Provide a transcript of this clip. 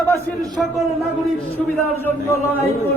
বাসীর সকল নাগরিক সুবিধার জন্য লড়াই।